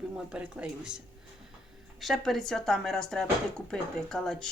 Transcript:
Ми переклеїлися. Ще перед святами раз треба піти купити калачі.